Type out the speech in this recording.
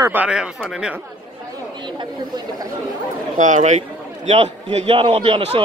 Everybody having fun in here. All right. Y'all don't want to be on the show.